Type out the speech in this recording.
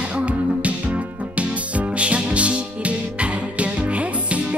현실을 발견했을.